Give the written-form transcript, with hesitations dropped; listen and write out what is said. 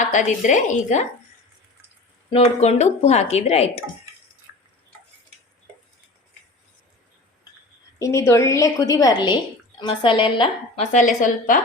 ಹಾಕದಿದ್ದರೆ ಈಗ ನೋಡಿಕೊಂಡು ಉಪ್ಪು ಹಾಕಿದರೆ ಆಯಿತು. ಇನ್ನಿದೊಳ್ಳೆ ಕುದಿ ಬರಲಿ ಮಸಾಲೆ ಎಲ್ಲ, ಮಸಾಲೆ ಸ್ವಲ್ಪ.